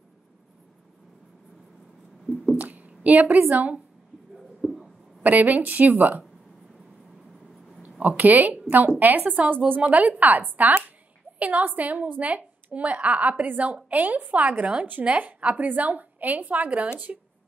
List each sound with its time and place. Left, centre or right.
2.5 s a sound: right
5.2 s a woman's voice: right
8.0 s a woman's voice: right